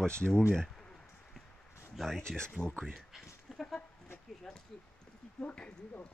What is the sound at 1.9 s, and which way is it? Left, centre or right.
Speech, centre.